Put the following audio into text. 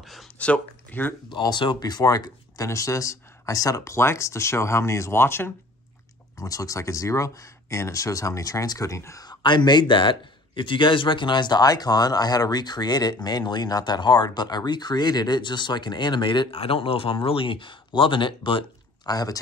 So here also, before I finish this, I set up Plex to show how many is watching, which looks like a 0, and it shows how many transcoding. I made that. If you guys recognize the icon, I had to recreate it manually, not that hard, but I recreated it just so I can animate it. I don't know if I'm really loving it, but I have a